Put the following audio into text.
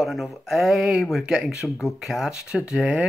Got another. Hey, we're getting some good cards today.